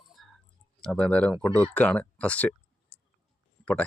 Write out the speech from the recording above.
അപ്പോൾ എന്തായാലും കൊണ്ട് വെക്കുകയാണ് ഫസ്റ്റ്. പോട്ടെ.